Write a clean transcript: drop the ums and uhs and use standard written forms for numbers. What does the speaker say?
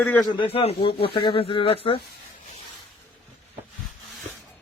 এদিকে আসেন, দেখছেন কোথেকে ফেন্সিডিল রাখছে?